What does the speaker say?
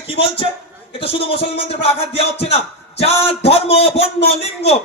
কি বলছে? এটা শুধু মুসলমানদের উপর আঘাত দেওয়া হচ্ছে না, যার ধর্ম, বর্ণ, লিঙ্গ।